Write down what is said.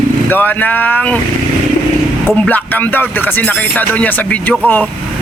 Gawa ng kung black cam daw kasi nakita daw niya sa video ko.